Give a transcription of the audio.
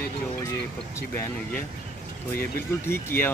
जो ये PUBG ban हुई है तो ये बिल्कुल ठीक किया।